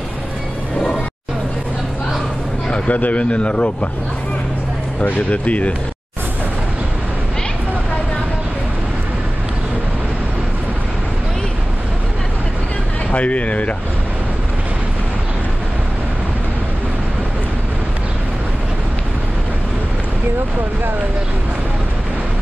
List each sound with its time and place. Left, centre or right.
2.7 s a man's voice: left
5.0 s a man's voice: left
13.1 s a man's voice: left